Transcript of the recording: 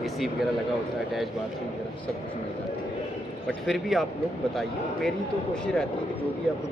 AC वगैरह लगा होता है, अटैच बाथरूम वगैरह सब कुछ मिल जाता है। बट फिर भी आप लोग बताइए, मेरी तो कोशिश रहती है कि जो भी आपको।